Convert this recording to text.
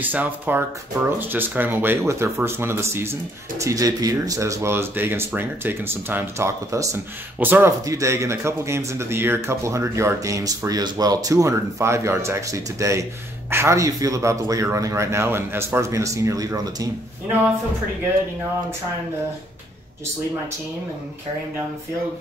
South Park Burros just came away with their first win of the season. TJ Peters, as well as Daegan Springer, taking some time to talk with us. And we'll start off with you, Daegan. A couple games into the year, a couple hundred-yard games for you as well, 205 yards actually today. How do you feel about the way you're running right now and as far as being a senior leader on the team? You know, I feel pretty good. You know, I'm trying to just lead my team and carry them down the field.